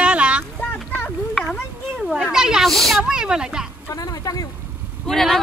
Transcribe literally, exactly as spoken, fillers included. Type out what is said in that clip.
Là. Ta ta cũng nhà mấy nhiêu à. Ta nhà cũng nhà mấy mà lại chả. Con nó nói chẳng hiểu.